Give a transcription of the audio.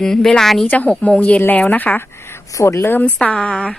เวลานี้จะ6 โมงเย็นแล้วนะคะ ฝนเริ่มซา